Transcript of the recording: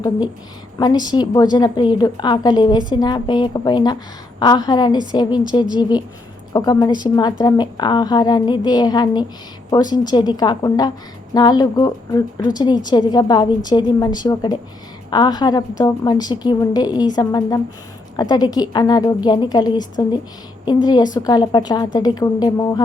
ఉంటుంది. మనిషి భోజన ప్రియుడు. ఆకలి వేసినా వేయకపోయినా ఆహారాన్ని సేవించే జీవి ఒక మనిషి మాత్రమే. ఆహారాన్ని దేహాన్ని పోషించేది కాకుండా నాలుగు రుచిని ఇచ్చేదిగా భావించేది మనిషి ఒకడే. ఆహారంతో మనిషికి ఉండే ఈ సంబంధం అతడికి అనారోగ్యాన్ని కలిగిస్తుంది. ఇంద్రియ సుఖాల పట్ల అతడికి ఉండే మోహం.